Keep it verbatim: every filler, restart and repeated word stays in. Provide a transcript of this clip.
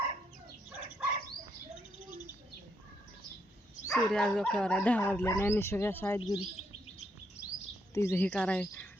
सूर्य आज डोक्यावर आहे. दहा वाजले. ज्ञानेश्वर या शाळेत गेली. तिचं हे कराय.